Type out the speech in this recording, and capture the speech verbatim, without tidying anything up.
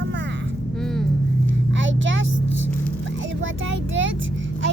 Mama, Hmm. I just what I did. I.